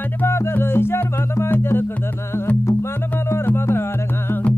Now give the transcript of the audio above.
Andi ba da isar mana ma tere kardana mana mana.